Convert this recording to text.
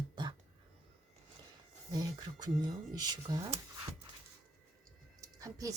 네, 그렇군요. 이슈가 한 페이지.